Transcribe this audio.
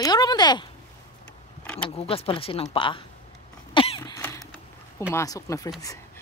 여러분들. Naghugas pala siya ng paa. Pumasok na, friends.